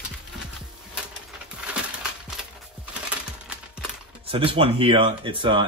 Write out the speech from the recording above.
So this one here, it's